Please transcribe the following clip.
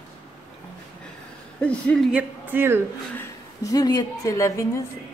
Juliette Thiel. Juliette Thiel, la Vénus.